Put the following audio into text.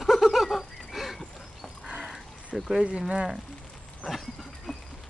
So crazy man.